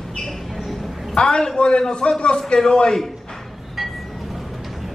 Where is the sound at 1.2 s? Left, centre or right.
Left.